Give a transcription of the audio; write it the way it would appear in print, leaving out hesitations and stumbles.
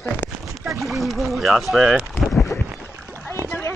Jasné.